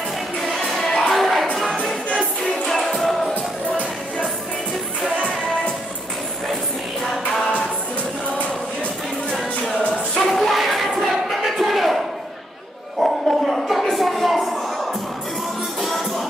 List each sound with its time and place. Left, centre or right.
0.4 s music: centre
2.1 s music: centre
2.8 s music: centre
9.4 s music: centre
11.0 s a sound: centre
13.0 s a sound: centre